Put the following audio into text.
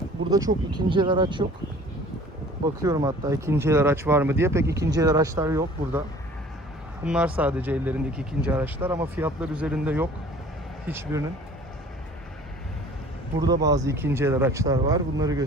Burada çok ikinci el araç yok. Bakıyorum hatta ikinci el araç var mı diye. Pek ikinci el araçlar yok burada. Bunlar sadece ellerindeki ikinci araçlar ama fiyatlar üzerinde yok hiçbirinin. Burada bazı ikinci el araçlar var. Bunları göstereyim.